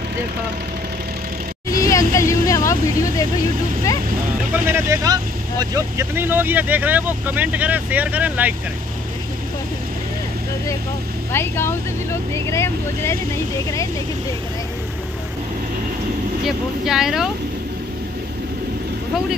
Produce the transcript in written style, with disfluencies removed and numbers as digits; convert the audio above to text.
देखो जी अंकल जी ने हमारा वीडियो देखो यूट्यूब पे। बिल्कुल मैंने देखा, और जो जितने लोग ये देख रहे हैं वो कमेंट करें, शेयर करें, लाइक करें। तो देखो भाई गांव से भी लोग देख रहे हैं, हम सोच रहे थे नहीं देख रहे लेकिन देख रहे हैं। ये बहुत जा रहा हो।